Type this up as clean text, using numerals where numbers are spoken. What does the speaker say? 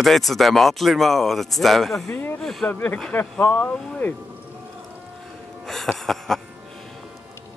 Jetzt zu dem Adler mal, oder zu dem? Ja, probieren es, aber kein Fall.